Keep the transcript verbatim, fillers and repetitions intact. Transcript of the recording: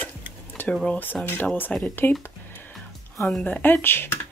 To roll some double-sided tape on the edge.